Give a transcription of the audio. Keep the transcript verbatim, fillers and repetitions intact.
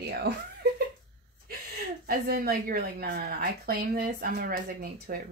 As in, like, you're like, no, no, no, I claim this. I'm gonna resonate to it.